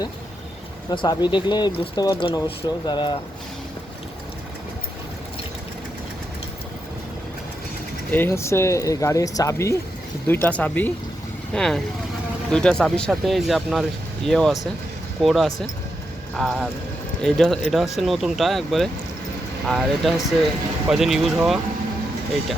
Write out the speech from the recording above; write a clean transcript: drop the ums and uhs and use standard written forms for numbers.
চাবি দেখলে বুঝতে পারবেন অবশ্য যারা। এই হচ্ছে এই গাড়ির চাবি, দুইটা চাবি। হ্যাঁ, দুইটা চাবির সাথে এই যে আপনার ইয়েও আছে, কোড আছে। আর এটা হচ্ছে নতুনটা একবারে, আর এটা হচ্ছে কয়দিন ইউজ হওয়া এইটা।